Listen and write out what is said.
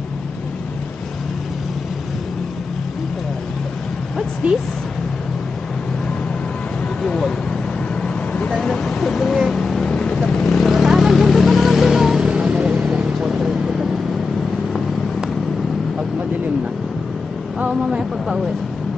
What's this? Video wall. Hindi tayo nagpicture dun eh. Saan? Ang ganda pa naman dun oh. Mamaya ito, portrait ko. Pag madilim na. Oo, mamaya pagpa-uwi.